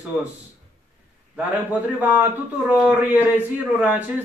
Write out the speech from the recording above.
Iisus. Dar împotriva tuturor ereziilor acestora,